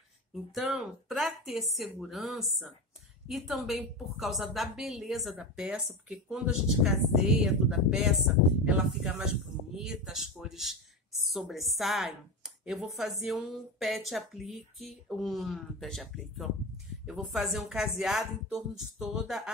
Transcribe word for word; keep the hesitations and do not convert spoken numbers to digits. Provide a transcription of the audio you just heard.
Então, para ter segurança e também por causa da beleza da peça, porque quando a gente caseia toda a peça, ela fica mais bonita, as cores sobressaem. Eu vou fazer um patch aplique, um patch aplique, ó. Eu vou fazer um caseado em torno de toda a